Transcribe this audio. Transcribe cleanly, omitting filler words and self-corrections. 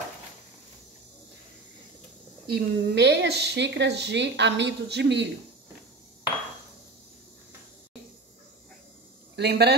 E meia xícara de amido de milho. Lembrando